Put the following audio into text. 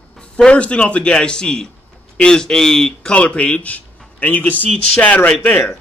First thing off the gate I see is a color page, and you can see Chad right there.